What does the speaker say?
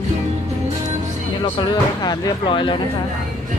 นี่เราก็เลือกทานเรียบร้อยแล้วนะคะ